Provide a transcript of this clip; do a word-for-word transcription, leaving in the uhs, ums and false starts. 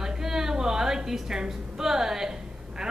Like, eh, well, I like these terms, but I